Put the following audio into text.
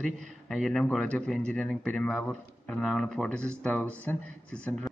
ILM College of Engineering, Perumbavoor, Ernakulam, 46,600.